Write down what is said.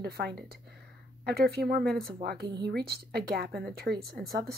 To find it. After a few more minutes of walking, he reached a gap in the trees and saw the